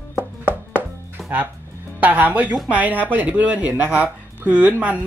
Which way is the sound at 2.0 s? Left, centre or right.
Right.